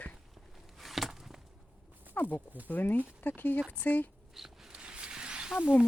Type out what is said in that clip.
Або куплений, такий, як цей, або